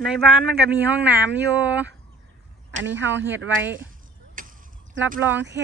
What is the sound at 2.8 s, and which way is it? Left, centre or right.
Speech, right.